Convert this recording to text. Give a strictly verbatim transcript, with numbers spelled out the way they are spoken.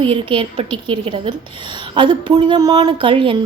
ஏற்பட்டிருக்கிறது. அது புனிதமான கல்.